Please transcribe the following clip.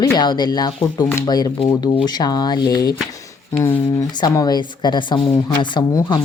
ಯಾವುದೆಲ್ಲ? ಕುಟುಂಬ ಇರ್ಬೋದು, ಶಾಲೆ, ಸಮವಯಸ್ಕರ ಸಮೂಹ, ಸಮೂಹ.